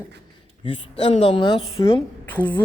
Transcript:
Üstten damlayan suyun tuzu.